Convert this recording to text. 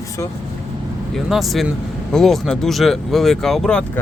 Все. І у нас він глохне, дуже велика обратка.